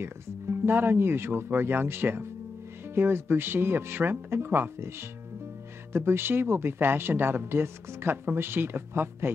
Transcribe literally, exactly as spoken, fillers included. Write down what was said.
Not unusual for a young chef. Here is bouchie of shrimp and crawfish. The bouchie will be fashioned out of discs cut from a sheet of puff paper.